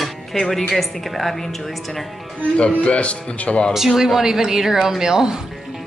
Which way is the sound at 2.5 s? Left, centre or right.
Left.